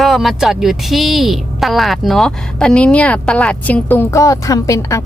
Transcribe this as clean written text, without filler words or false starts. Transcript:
ก็มาจอดอยู่ที่ตลาดเนาะ ตอนนี้เนี่ยตลาดเชียงตุงก็ทำเป็นอา